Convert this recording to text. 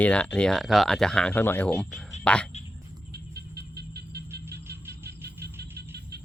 นี่นะนี่ฮะก็อาจจะห่างสักหน่อยครับผมไป